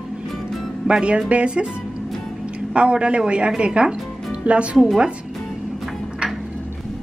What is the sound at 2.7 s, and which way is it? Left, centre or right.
A woman's voice, right.